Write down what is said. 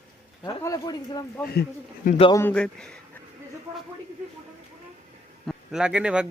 সকালে পড়ে গেছিলাম দম করে। দম। পড়ে গেছি। লাগেনি ভাগ্য।